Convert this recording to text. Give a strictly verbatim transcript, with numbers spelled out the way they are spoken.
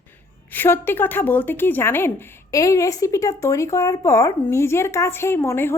সত্যি কথা বলতে কি জানেন, এই রেসিপিটা তৈরি করার পর নিজের কাছেই মনে।